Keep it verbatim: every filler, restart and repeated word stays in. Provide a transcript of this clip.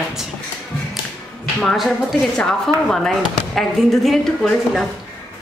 আচ্ছা, মা আসার পর থেকে চা ফাও বানাইনি, একদিন দুদিন একটু করেছিলাম।